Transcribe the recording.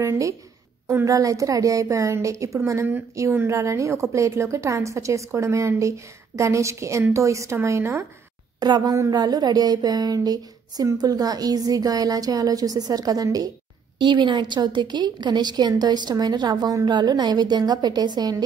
చూడండి, ఉండ్రాలు అయితే రెడీ అయిపోయాయండి. ఇప్పుడు మనం ఈ ఉండ్రాలని ఒక ప్లేట్లోకి ట్రాన్స్ఫర్ చేసుకోవడమే అండి. గణేష్కి ఎంతో ఇష్టమైన రవ్వ ఉండ్రాలు రెడీ అయిపోయాయండి. సింపుల్గా ఈజీగా ఎలా చేయాలో చూసేసారు కదండి. ఈ వినాయక చవితికి గణేష్కి ఎంతో ఇష్టమైన రవ్వ ఉండ్రాలు నైవేద్యంగా పెట్టేసేయండి.